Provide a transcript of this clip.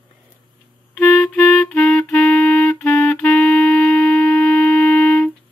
(no speech)